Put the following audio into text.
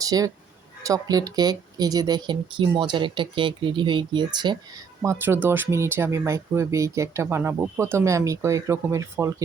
Chocolate cake. এই যে দেখেন কি মজার একটা কেক রেডি হয়ে গিয়েছে। মাত্র 10 মিনিটে আমি মাইক্রোওয়েভে এই কেকটা বানাবো। প্রথমে আমি কয়েক রকমের ফল।